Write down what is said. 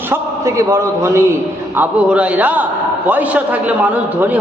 সব থেকে বড় ধনী আবু হুরাইরা। পয়সা থাকলে মানুষ ধনী।